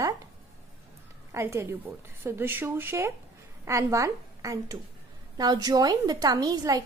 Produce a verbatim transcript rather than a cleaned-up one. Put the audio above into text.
That I'll tell you both. So the shoe shape and one and two. Now join the tummies like.